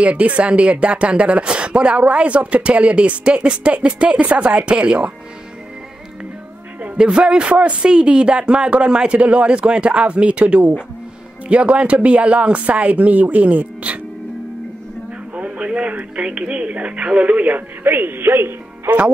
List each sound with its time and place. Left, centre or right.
0.0 s speech: right
7.0 s speech: centre
15.3 s speech: centre; by 18.5 s right
18.9 s speech: right